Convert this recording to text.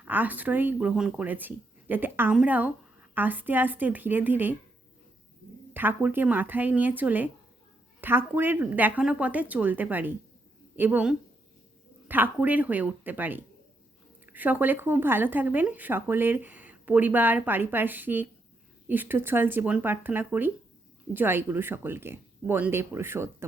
আশ্রয় গ্রহণ করেছি, যাতে আমরাও আস্তে আস্তে ধীরে ধীরে ঠাকুরকে মাথায় নিয়ে চলে ঠাকুরের দেখানো পথে চলতে পারি এবং ঠাকুরের হয়ে উঠতে পারি। সকলে খুব ভালো থাকবেন, সকলের পরিবার পারিপার্শ্বিক ইষ্টচ্ছল জীবন প্রার্থনা করি। জয় গুরু সকলকে, বন্দে পুরুষোত্তম।